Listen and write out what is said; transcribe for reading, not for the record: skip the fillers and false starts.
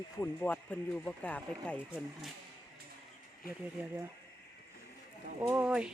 ผุ่นบอดเพิ่นอยู่บ่กล้าไปไก่เพิ่นค่ะ เดี๋ยว เดี๋ยว เดี๋ยว เดี๋ยว โอ้ย